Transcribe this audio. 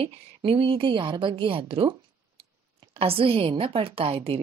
ನೀವು ಈಗ ಯಾರ ಬಗ್ಗೆ ಆದರೂ ಅಸೂಯೆಯನ್ನು ಪಡ್ತಾ ಇದ್ದೀರಿ.